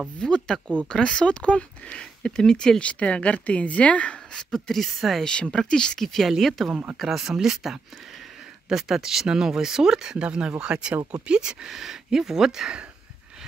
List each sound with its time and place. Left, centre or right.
0.2 s a woman's voice: centre
2.8 s a woman's voice: left; by 12.8 s centre